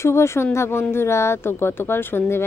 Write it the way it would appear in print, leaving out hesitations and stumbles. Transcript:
শুভ সন্ধ্যা বন্ধুরা। তো গতকাল সন্ধেবেলা।